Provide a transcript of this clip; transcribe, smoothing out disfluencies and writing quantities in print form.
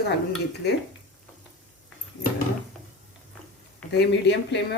घालून घेतले. आता हे मीडियम फ्लेमवर.